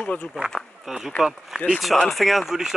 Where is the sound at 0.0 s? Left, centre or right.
Left.